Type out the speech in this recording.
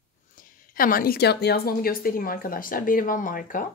Hemen ilk yazmamı göstereyim arkadaşlar. Berivan marka.